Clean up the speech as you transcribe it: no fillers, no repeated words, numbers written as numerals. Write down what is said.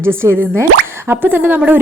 Adjust ചെയ്തിരുന്നേ. അപ്പോൾ തന്നെ നമ്മുടെ